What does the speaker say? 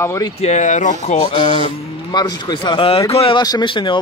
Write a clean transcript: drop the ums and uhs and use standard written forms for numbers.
Favorit je Roko Marušić koji sada Koje je vaše mišljenje o